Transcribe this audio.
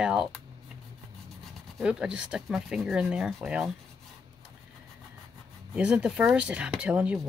Out. Oops, I just stuck my finger in there. Well, isn't the first, and I'm telling you,